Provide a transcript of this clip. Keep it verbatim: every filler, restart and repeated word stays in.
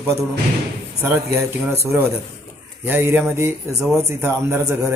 तोडून सर्वात ह्या ठिकाणी चोऱ्या होतात. ह्या एरियामध्ये जवळच इथं आमदाराचं घर आहे.